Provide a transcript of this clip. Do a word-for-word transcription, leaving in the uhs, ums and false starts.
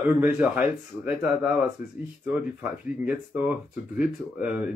Irgendwelche Heilsretter da, was weiß ich, so, die fliegen jetzt da zu dritt äh, in